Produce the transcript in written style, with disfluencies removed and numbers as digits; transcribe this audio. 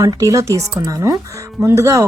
క్వాంటిటీలో తీసుకున్నాను. ముందుగా